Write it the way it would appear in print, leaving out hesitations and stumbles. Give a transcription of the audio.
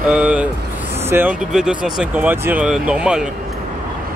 C'est un W205, on va dire normal.